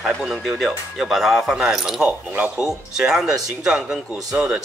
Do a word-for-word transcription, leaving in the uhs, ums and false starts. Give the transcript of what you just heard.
还不能丢掉，要把它放在门后猛老窟。水坑的形状跟古时候的。